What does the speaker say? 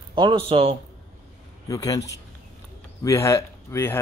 Also, we have.